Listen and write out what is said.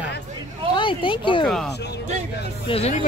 Hi, thank you. Does anybody